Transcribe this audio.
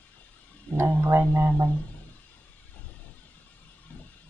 នៅកន្លែងណាមិញ?